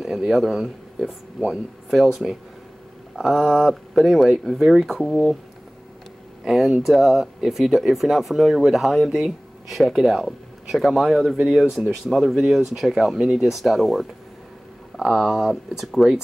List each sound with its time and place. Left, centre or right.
0.4 s speech: centre
3.9 s speech: centre
5.0 s speech: centre
6.4 s speech: centre
11.4 s speech: right
11.7 s speech: centre